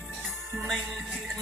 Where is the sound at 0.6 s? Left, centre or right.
Centre.